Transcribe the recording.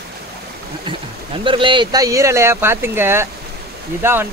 நண்பர்களே, இதான் ஈரலை பாத்துங்க. இதான்.